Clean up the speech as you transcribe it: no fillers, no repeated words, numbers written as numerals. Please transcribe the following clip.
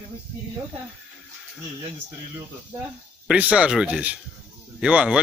Вы с перелета? Не, я не с перелета. Да. Присаживайтесь. Иван.